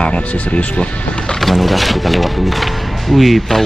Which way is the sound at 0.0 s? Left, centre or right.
Left.